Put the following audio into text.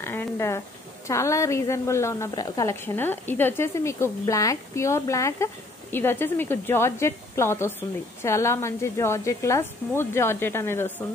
And చాలా రీజనబుల్లో ఉన్న collection. ఇది వచ్చేసి మీకు black, pure black. ఇది వచ్చేసి మీకు జార్జెట్ క్లాత్ వస్తుంది. చాలా మంచి georgette cloth, smooth georgette అనేది వస్తుంది.